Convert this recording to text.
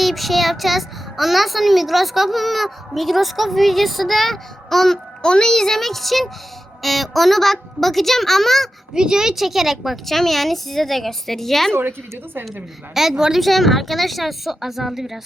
Bir şey yapacağız. Ondan sonra mikroskop videosu da onu izlemek için onu bakacağım ama videoyu çekerek bakacağım. Yani size de göstereceğim. Sonraki videoda seyredebilirler. Evet, bu arada bir şey diyeyim, arkadaşlar, su azaldı biraz.